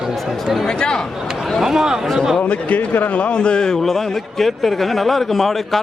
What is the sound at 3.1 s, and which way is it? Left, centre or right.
Speech, left.